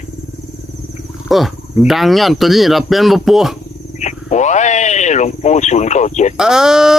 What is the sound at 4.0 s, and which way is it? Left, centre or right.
Speech, left.